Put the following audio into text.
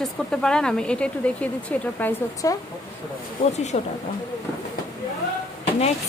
করতে পারেন। আমি এটা একটু দেখিয়ে দিচ্ছি, এটার প্রাইস হচ্ছে 2500 টাকা। নেক্সট।